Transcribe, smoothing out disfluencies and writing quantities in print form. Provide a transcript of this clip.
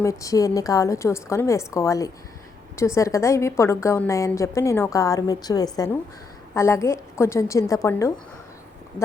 మిర్చి ఎన్ని కావాలో చూసుకొని వేసుకోవాలి. చూసారు కదా, ఇవి పొడుగ్గా ఉన్నాయని చెప్పి నేను ఒక 6 మిర్చి వేసాను. అలాగే కొంచెం చింతపండు.